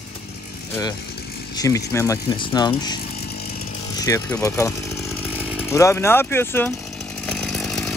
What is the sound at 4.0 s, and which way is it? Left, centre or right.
Speech, centre.